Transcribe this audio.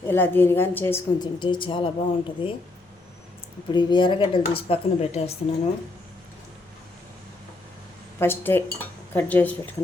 ఇలా దీన్ని కానీ చేసుకుని తింటే చాలా బాగుంటుంది. ఇప్పుడు ఇవి ఎర్రగడ్డలు తీసి పక్కన పెట్టేస్తున్నాను. ఫస్టే కట్ చేసి పెట్టుకున్నాను.